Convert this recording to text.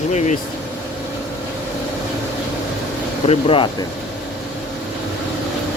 Можливість прибрати.